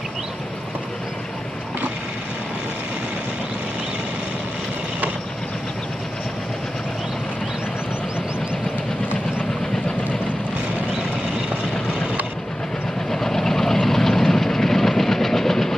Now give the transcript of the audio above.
(no speech)